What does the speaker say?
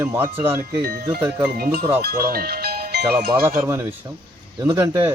మార్చడానికి విద్యుత్ అధికారులు ముందుకు రాకపోవడం చాలా బాధాకరమైన విషయం. ఎందుకంటే